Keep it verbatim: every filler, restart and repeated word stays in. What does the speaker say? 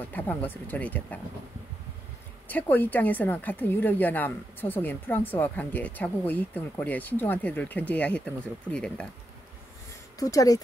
답한 것으로 전해졌다. 체코 입장에서는 같은 유럽연합 소속인 프랑스와 관계, 자국의 이익 등을 고려해 신중한 태도를 견지해야 했던 것으로 풀이된다. 두 차례.